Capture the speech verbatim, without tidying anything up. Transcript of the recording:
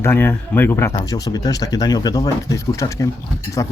Danie mojego brata. Wziął sobie też takie danie obiadowe i tutaj z kurczaczkiem. Dwa.